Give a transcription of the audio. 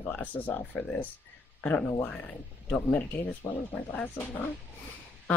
Glasses off for this. I don't know why I don't meditate as well as my glasses on.